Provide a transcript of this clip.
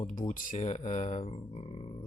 Ноутбуці.